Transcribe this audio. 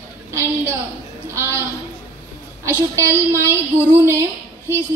And I should tell my guru name. His